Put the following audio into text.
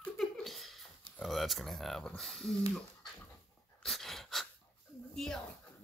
Oh, that's gonna happen. No. Yeah.